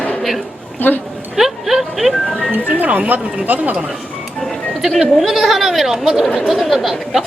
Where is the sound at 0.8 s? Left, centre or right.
Left.